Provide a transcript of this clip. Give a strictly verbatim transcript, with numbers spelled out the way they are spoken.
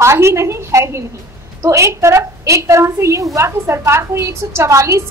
ही नहीं, है ही नहीं। तो एक तरफ एक तरह से ये हुआ कि सरकार को एक सौ चवालीस।